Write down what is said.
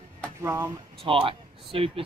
Drum tight, super,